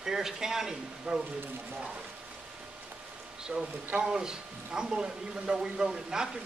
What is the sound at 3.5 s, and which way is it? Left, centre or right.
Speech, right.